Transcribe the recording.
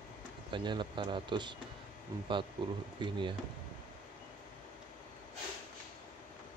Bebannya 840 lebih nih ya.